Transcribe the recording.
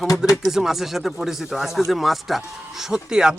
সামুদ্রিক কিছু মাছের সাথে পরিচিত। আজকে যে মাছটা সত্যি।